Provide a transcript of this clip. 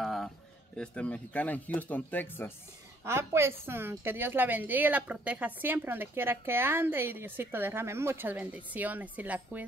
Mexicana en Houston, Texas. Ah, pues que Dios la bendiga y la proteja siempre donde quiera que ande y Diosito derrame muchas bendiciones y la cuide.